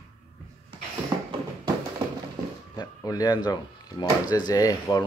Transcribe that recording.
U Lian zong kimawl zeze, bawlung.